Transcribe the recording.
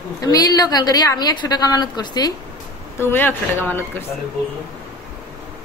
মিললো কেন করি? আমি 100 টাকা মানত করছি, তুমিও 100 টাকা মানত করছি।